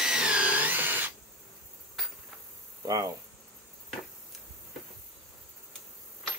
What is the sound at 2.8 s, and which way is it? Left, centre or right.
Insect, right.